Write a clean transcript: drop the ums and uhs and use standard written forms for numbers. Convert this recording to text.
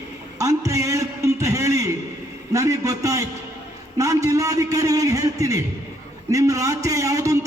ಅಂತ ಹೇಳಿ ನನಗೆ ಗೊತ್ತಾಯ್ತು. ನಾನು ಜಿಲ್ಲಾಧಿಕಾರಿಗಳಿಗೆ ಹೇಳ್ತೀನಿ, ನಿಮ್ಮ ರಾಜ್ಯ ಯಾವುದು ಅಂತ.